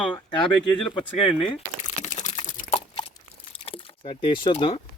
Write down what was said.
50 కేజీలు పుచ్చకాయ అండి. సార్ టేస్ట్ చూద్దాం.